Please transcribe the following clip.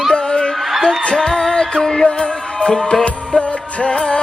ใดรักแท้ก็ยังคงเป็นรักแท้